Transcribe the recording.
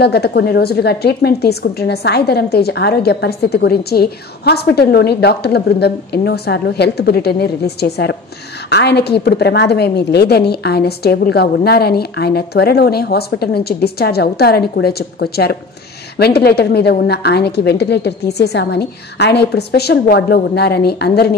గత కొన్ని రోజులుగా ట్రీట్మెంట్ తీసుకుంటున్న సాయిధరమ్ తేజ్ ఆరోగ్య పరిస్థితి గురించి హాస్పిటల్లోని డాక్టర్ల బృందం ఎన్నోసార్లు హెల్త్ బులెటిన్ ని రిలీజ్ చేశారు. ఆయనకి ఇప్పుడు ప్రమాదమేమీ లేదని, ఆయన స్టేబుల్ గా ఉన్నారని, ఆయన త్వరలోనే హాస్పిటల్ నుంచి డిశ్చార్జ్ అవుతారని కూడా చెప్పుకొచ్చారు. వెంటిలేటర్ మీద ఉన్న ఆయనకి వెంటిలేటర్ తీసేశామని, ఆయన ఇప్పుడు స్పెషల్ వార్డులో ఉన్నారని అందరినీ